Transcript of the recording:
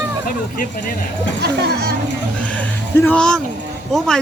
เขาดูคลิปอันนี้แหละ พี่น้อง โอ้ my.